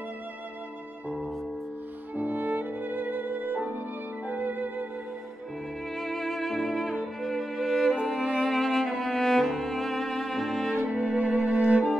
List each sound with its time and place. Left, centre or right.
2.1 s music: right
5.9 s music: centre